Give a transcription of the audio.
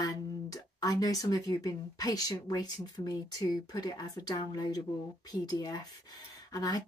And I know some of you have been patient waiting for me to put it as a downloadable PDF, and I